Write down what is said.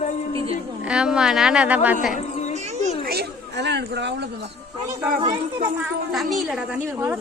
ஆமா, நானும் அதான் பார்த்தேன். அதெல்லாம் எடுக்கூடாது, உள்ள போவா. தண்ணி இல்லடா, தண்ணி.